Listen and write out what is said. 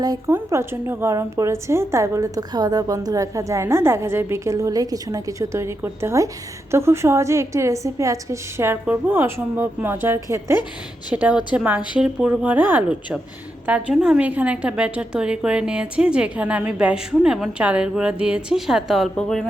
আলাইকুম। প্রচণ্ড গরম পড়েছে, তাই বলে তো খাওয়া দাওয়া বন্ধ রাখা যায় না। দেখা যায় বিকেল হলে কিছু না কিছু তৈরি করতে হয়। তো খুব সহজে একটি রেসিপি আজকে শেয়ার করব, অসম্ভব মজার খেতে। সেটা হচ্ছে মাংসের পুর ভরা আলুর চপ। তার জন্য আমি এখানে একটা ব্যাটার তৈরি করে নিয়েছি, যেখানে আমি বেসন এবং চালের গুঁড়া দিয়েছি, সাথে অল্প পরিমাণ।